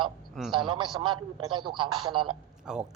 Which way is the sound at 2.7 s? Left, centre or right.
Centre.